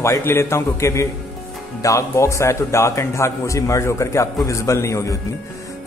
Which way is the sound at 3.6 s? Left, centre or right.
Left.